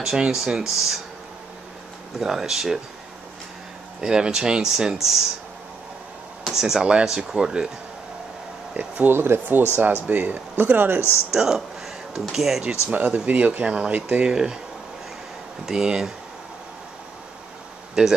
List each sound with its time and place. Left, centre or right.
0.3 s speech: centre
2.1 s speech: centre
4.0 s speech: centre
6.4 s speech: centre
8.7 s speech: right
9.1 s speech: right
10.0 s speech: right
11.0 s speech: left
11.3 s speech: centre
12.9 s speech: right
13.2 s speech: right
15.6 s speech: centre
18.0 s speech: centre